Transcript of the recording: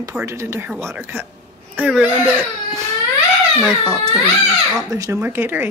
I poured it into her water cup. I ruined it. My fault, totally my fault. There's no more Gatorade.